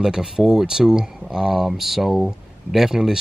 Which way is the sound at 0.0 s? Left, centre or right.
Centre.